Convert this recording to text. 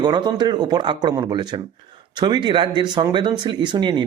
গণতন্ত্রের উপর আক্রমণ বলেছেন। ছবিটি রাজ্যের সংবেদনশীল ইস্যু নিয়ে।